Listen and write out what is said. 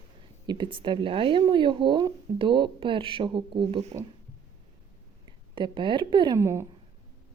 І підставляємо його до першого кубику. Тепер беремо.